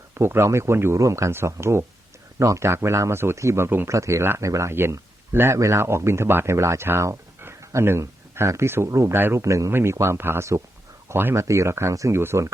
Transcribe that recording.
พวกเราไม่ควรอยู่ร่วมกันสองรูป นอกจากเวลามาสู่ที่บำรุงพระเถระในเวลาเย็นและเวลาออกบิณฑบาตในเวลาเช้า อันหนึ่งหากภิกษุรูปใดรูปหนึ่งไม่มีความผาสุกขอให้มาตีระฆังซึ่งอยู่ส่วน